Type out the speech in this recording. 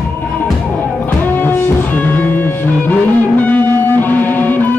That's the